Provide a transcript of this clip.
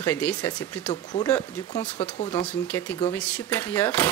Upgradé, ça c'est plutôt cool. Du coup, on se retrouve dans une catégorie supérieure.